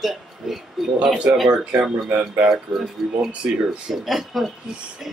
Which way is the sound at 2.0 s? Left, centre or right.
Right.